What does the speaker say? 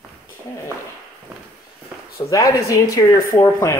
Okay. So that is the interior floor plan.